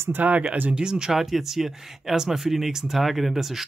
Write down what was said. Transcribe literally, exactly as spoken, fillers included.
Tage, also in diesem Chart jetzt hier erstmal für die nächsten Tage, denn das ist